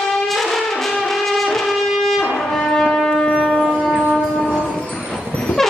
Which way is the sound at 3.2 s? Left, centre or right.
Centre.